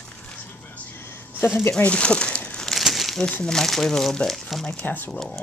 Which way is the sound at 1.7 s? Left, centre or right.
Left.